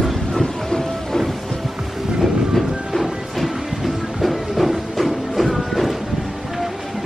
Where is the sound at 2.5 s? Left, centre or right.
Centre.